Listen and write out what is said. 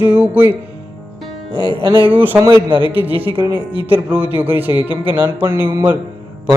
એવું કોઈ એને એવો સમય જ ના રહે કે જેથી કરીને ઇતર પ્રવૃત્તિઓ કરી શકે, કેમકે નાનપણની ઉંમર.